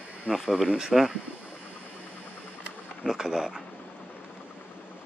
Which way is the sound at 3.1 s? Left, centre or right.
Centre.